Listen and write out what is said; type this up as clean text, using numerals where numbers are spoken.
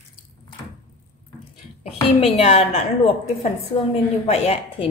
Khi mình đã luộc cái phần xương lên như vậy ấy, thì